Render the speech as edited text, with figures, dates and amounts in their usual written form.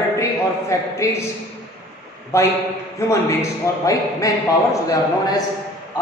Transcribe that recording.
Laboratory or factories by human beings or by manpower, so they are known as.